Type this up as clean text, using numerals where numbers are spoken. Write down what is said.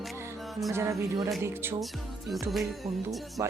তোমরা যারা ভিডিওটা দেখছো, ইউটিউবের বন্ধু বা।